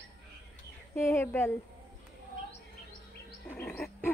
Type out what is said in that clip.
ये है बेल।